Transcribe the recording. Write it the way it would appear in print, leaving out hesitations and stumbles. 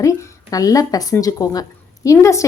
நல்லா பிசைஞ்சுக்கோங்க. இந்த.